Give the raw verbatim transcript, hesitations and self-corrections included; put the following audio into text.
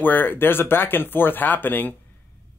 Where there's a back and forth happening.